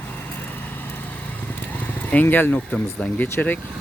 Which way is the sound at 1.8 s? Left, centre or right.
Left.